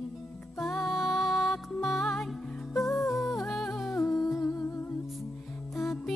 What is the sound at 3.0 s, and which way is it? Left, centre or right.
Humming, centre.